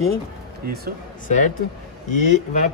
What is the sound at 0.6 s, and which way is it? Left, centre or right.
Speech, right.